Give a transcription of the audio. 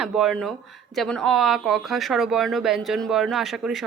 বর্ণ যেমন অ, আ, ক, খ, স্বরবর্ণ, ব্যঞ্জন বর্ণ, আশা করি।